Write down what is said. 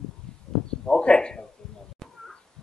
Okay.